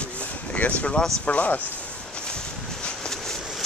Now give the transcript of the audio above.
I guess we're lost. We're lost.